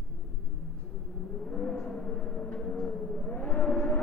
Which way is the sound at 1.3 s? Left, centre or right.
Centre.